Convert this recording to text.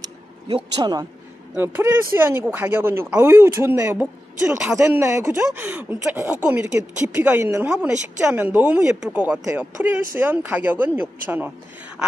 6,000원. 프릴수연이고 가격은 6. 아유, 좋네요. 목질 다 됐네. 그죠? 조금 이렇게 깊이가 있는 화분에 식재하면 너무 예쁠 것 같아요. 프릴수연 가격은 6,000원.